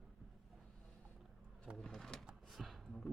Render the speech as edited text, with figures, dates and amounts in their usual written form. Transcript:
ขอบคุณครับ